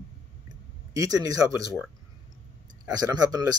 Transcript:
Ethan needs help with his work. I said, I'm helping this.